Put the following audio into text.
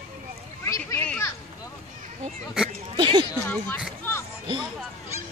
Where do you put your glove? There you go. Watch the ball.